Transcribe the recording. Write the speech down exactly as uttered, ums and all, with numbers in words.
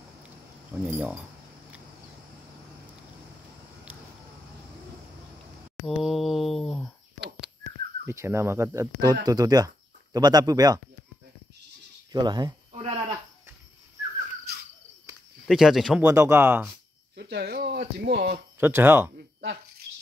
Nó nhỏ nhỏ. Ô, đi钱nào mà có tôi tôi tôi tiêu, tôi bắt ta bự béo, cho là hết. Thế chờ chỉ chống buồn tao cả. Chỗ trời ơi, chỉ mua. Chỗ trời.